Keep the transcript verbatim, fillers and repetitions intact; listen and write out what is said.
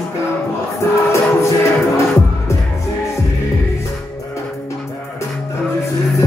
Tam gdzie wszyscy.